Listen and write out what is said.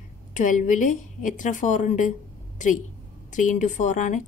12-ൽ എത്ര 4 ഉണ്ട്? 3. 3 ഇൻറ്റു 4 ആണ്.